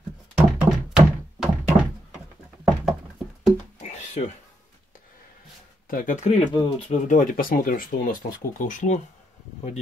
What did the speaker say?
Все. Так, открыли. Давайте посмотрим, что у нас там, сколько ушло.